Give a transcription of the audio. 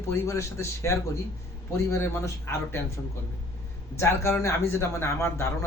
পরিবারের সাথে শেয়ার করি, পরিবারের মানুষ আরও টেনশন করবে। যার কারণে আমি যেটা মানে আমার ধারণা।